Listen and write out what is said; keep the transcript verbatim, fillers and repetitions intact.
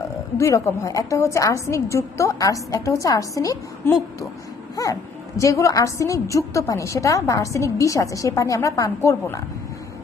দুই রকম হয়, একটা হচ্ছে আর্সেনিক যুক্ত, আর একটা হচ্ছে আর্সেনিক মুক্ত। হ্যাঁ, যেগুলো আর্সেনিক যুক্ত পানি সেটা বা আর্সেনিক বিষ আছে সেই পানি আমরা পান করব না।